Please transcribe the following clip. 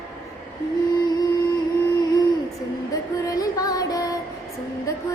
சொந்த குரலில் பாட சொந்த.